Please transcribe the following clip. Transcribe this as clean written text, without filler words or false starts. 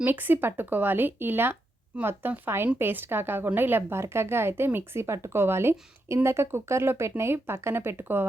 Mixie పట్టుకోవాలి. ఇలా మొత్తం ఫైన్ పేస్ట్గా కాకుండా ఇలా బరకగా అయితే మిక్సీ పట్టుకోవాలి. ఇందాక కుక్కర్లో పెట్టినవి పక్కన పెట్టుకోవాలి.